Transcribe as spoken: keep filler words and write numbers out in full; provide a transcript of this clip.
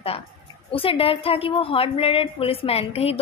उसे डर था कि वो hot blooded policeman कहीं।